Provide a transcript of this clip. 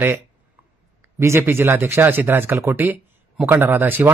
BJP ಜಿಲ್ಲಾಧ್ಯಕ್ಷ ಸಿದ್ದರಾಜ್ ಕಲಕೋಟಿ, ಮುಖಂಡರಾದ ಶಿವ.